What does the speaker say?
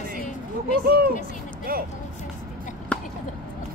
Kasi nagtatrabaho sa ospital.